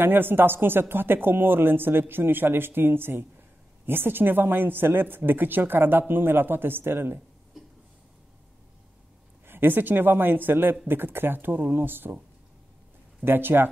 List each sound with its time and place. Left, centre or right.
0.0 s speech: right
9.5 s speech: right
13.2 s speech: right